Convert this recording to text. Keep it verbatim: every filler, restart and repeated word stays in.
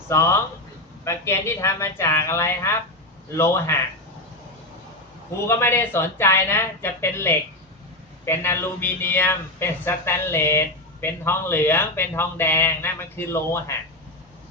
สองประเก็นที่ทำมาจากอะไรครับ โลหะ ครูก็ไม่ได้สนใจนะ จะเป็นเหล็ก เป็นอลูมิเนียม เป็นสแตนเลส เป็นทองเหลือง เป็นทองแดงนะมันคือโลหะ